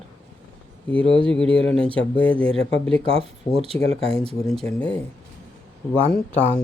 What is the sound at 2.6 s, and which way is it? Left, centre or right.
Speech, left.